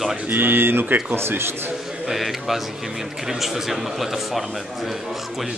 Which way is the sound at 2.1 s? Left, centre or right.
Centre.